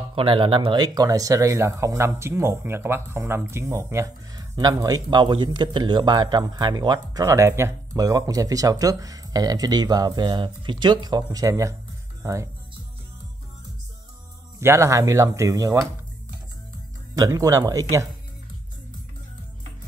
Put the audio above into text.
Con này là 5X, con này series là 0591 nha các bác, 0591 nha. 5X bao vây dính kích tinh lửa 320W, rất là đẹp nha. Mời các bác cùng xem phía sau trước, em sẽ đi vào về phía trước các bác cùng xem nha. Đấy. Giá là 25 triệu nha các bác. Đỉnh của 5X nha.